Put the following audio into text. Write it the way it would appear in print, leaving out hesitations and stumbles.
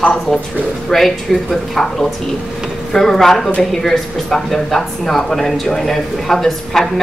Causal truth, right? Truth with a capital T. From a radical behaviorist perspective, that's not what I'm doing. I have this